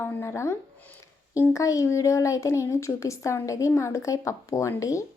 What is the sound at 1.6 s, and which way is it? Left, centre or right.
Speech, left.